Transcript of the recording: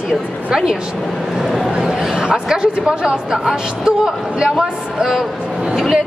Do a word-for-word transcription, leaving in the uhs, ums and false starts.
Конечно. А скажите, пожалуйста, а что для вас э, является